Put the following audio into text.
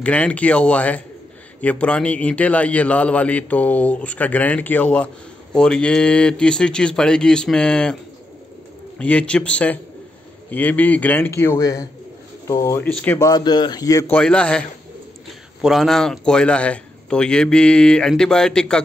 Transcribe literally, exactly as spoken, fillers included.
Grind किया हुआ है। ये पुरानी ईंटें लाई है लाल वाली, तो उसका ग्राइंड किया हुआ। और ये तीसरी चीज़ पड़ेगी इसमें, ये चिप्स है, ये भी ग्राइंड किए हुए हैं। तो इसके बाद ये कोयला है, पुराना कोयला है, तो ये भी एंटीबायोटिक का।